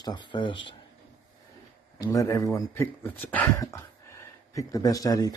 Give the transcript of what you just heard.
Stuff first and let everyone pick the best out of your.